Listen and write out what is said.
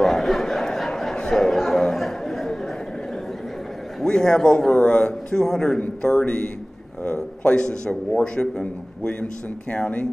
Right. So we have over 230 places of worship in Williamson County.